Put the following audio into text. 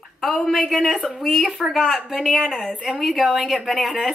Oh my goodness, we forgot bananas, and we go and get bananas.